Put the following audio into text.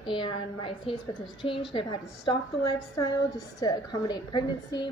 And my taste buds has changed and I've had to stop the lifestyle just to accommodate pregnancy.